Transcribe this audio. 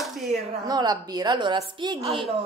Birra. No, la birra. Allora, spieghi.